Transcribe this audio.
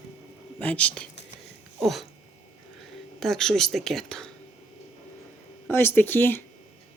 Бачите? О, так щось таке то. Ось такі.